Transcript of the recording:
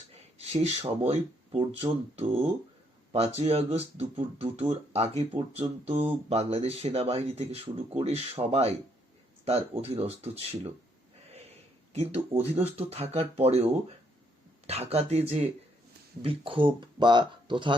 সেই সময় পর্যন্ত, 5ই আগস্ট দুপুর 2টোর আগে পর্যন্ত বাংলাদেশ সেনাবাহিনী থেকে শুরু করে সবাই তার অধীনস্থ ছিল। কিন্তু অধীনস্থ থাকার পরেও ঢাকাতে যে বিক্ষোভ বা তথা